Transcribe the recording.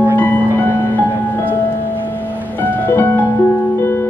(no speech)